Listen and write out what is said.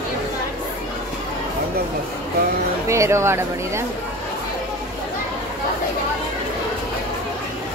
Anda bastante. Pero barbaridad.